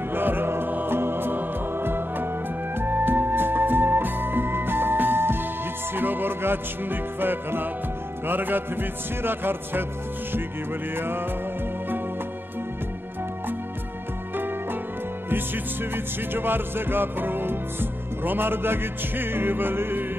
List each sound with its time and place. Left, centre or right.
0.1 s music: right
11.0 s music: right
15.2 s music: right